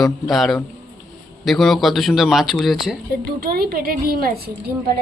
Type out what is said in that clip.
দারুণ। দেখুন ও কত সুন্দর মাছ বুঝেছে। দুটোরই পেটে ডিম আছে, ডিম পাড়া।